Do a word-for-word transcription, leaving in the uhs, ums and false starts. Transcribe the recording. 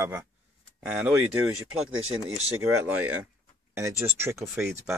And all you do is you plug this into your cigarette lighter and it just trickle feeds back.